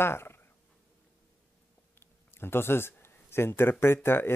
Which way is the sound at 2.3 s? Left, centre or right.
Left.